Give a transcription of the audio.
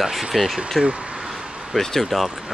That should finish at 2, but it's still dark.